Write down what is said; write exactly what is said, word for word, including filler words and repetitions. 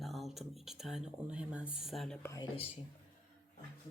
Aldım iki tane. Onu hemen sizlerle paylaşayım.